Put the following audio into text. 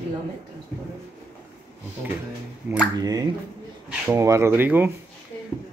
Kilómetros por hora. Ok, muy bien. ¿Cómo va, Rodrigo?